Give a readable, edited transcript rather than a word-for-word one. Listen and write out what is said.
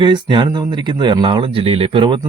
Guys, ഞാനിന്ന് വന്നിരിക്കുന്നത് എറണാകുളം ജില്ലയിലെ പിറവത്ത്.